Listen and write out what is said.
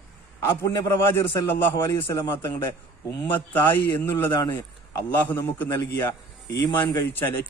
ആ പുണ്യപ്രവാചകർ സല്ലല്ലാഹു അലൈഹി വസല്ലമ തങ്ങളുടെ ഉമ്മത്തായി എന്നുള്ളതാണ് അള്ളാഹു നമുക്ക് നൽകിയ ഈമാൻ കഴിച്ചാൽ.